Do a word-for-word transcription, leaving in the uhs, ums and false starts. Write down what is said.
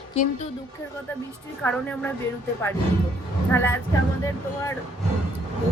কিন্তু দুঃখের কথা, বৃষ্টির কারণে আমরা বেরোতে পারিনি। নাহলে আজকে আমাদের তোমার।